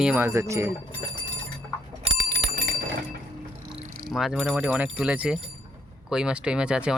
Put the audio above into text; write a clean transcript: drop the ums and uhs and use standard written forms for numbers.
নিয়ে মাছ ধরছে। মাছ মোটামুটি অনেক তুলেছে, কই মাছ টই মাছ আছে।